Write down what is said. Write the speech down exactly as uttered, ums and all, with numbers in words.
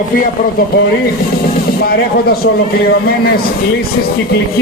Οποία πρωτοπορεί παρέχοντας ολοκληρωμένες λύσεις κυκλικής.